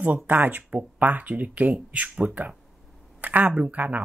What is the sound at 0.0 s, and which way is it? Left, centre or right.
Speech, right.